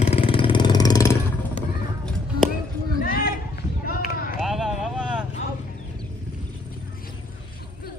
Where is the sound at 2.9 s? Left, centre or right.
Left.